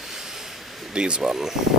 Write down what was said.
This one.